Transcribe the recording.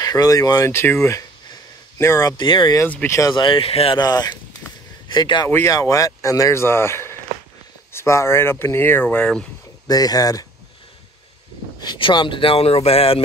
Really wanted to narrow up the areas because I had we got wet, and there's a spot right up in here where they had trommed it down real bad,